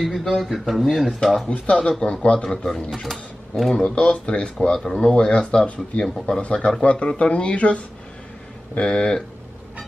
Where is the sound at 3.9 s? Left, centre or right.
Left.